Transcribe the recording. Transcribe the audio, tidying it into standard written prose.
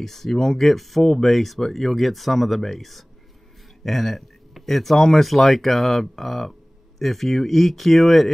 You won't get full bass, but you'll get some of the bass. And it's almost like if you EQ it,